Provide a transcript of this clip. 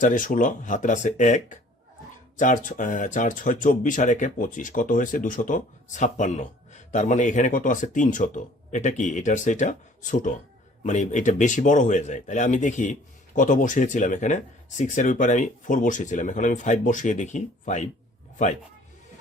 4 16, হাতের আছে 1, 4 4 6 24 আর 1 25, কত হয়েছে? 256। তার মানে এখানে কত আছে? 300। এটা কি? এটার সেটা ছোট, মানে এটা বেশি বড় হয়ে যায়। তাহলে আমি দেখি কত বসিয়েছিলাম এখানে, সিক্সের উপরে আমি ফোর বসিয়েছিলাম, এখন আমি ফাইভ বসিয়ে দেখি, 5 5।